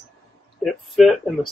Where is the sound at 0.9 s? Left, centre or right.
Centre.